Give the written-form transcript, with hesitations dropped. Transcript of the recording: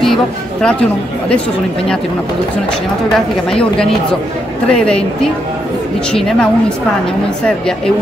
Tra l'altro io adesso sono impegnato in una produzione cinematografica, ma io organizzo tre eventi di cinema, uno in Spagna, uno in Serbia e uno